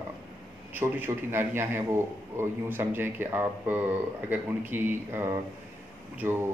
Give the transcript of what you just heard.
छोटी छोटी नालियाँ हैं, वो यूँ समझें कि आप अगर उनकी जो।